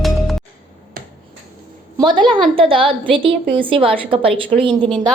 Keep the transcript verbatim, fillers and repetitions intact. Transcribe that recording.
ಮೊದಲ ಹಂತದ ದ್ವಿತೀಯ ಪಿಯುಸಿ ವಾರ್ಷಿಕ ಪರೀಕ್ಷೆಗಳು ಇಂದಿನಿಂದ.